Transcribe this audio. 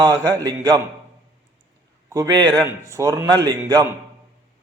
Lingam. Kuberan Sornalingam.